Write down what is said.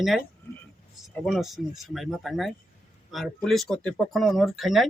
Obono chwng swmai ma tangnai. Ar police kortripokhono onurodh khainai.